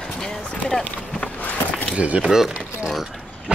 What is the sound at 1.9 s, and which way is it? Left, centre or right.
Speech, right.